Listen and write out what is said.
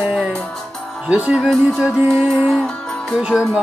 Je suis venu te dire que je m'en.